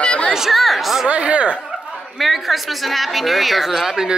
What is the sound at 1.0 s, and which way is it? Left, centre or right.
Speech, right.